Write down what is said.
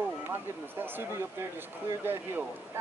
Oh my goodness, that Subi up there just cleared that hill.